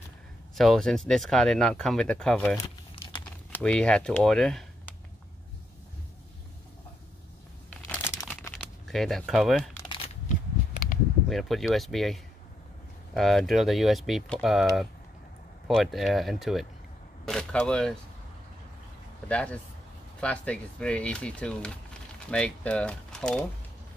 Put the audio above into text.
So since this car did not come with the cover, we had to order. Okay, that cover. We're gonna put USB, drill the USB port into it. So the cover for that is plastic. It's very easy to make the hole.